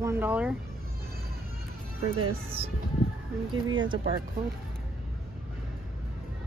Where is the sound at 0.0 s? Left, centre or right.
Centre.